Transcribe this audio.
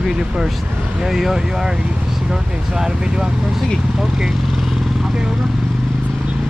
Be the first. You are security, so I'll be the one first. Sige. Okay. Okay, over.